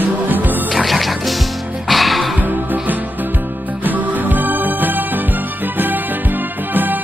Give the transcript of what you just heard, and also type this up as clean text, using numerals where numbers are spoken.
Klack, klack, klack.